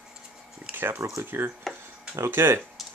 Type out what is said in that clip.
Recap real quick here. Okay.